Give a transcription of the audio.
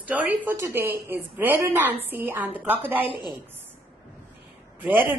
Story for today is Brer Anancy and the Crocodile Eggs. Brer